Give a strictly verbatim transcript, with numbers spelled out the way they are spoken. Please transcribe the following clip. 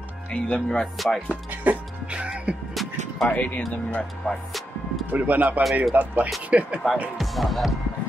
And you let me ride the bike. five eighty and let me ride the bike. What about not five eighty without the bike? five eighty, no, that.